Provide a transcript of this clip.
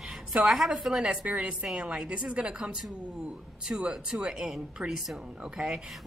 So I have a feeling that Spirit is saying, like, this is going to come to an end pretty soon, okay?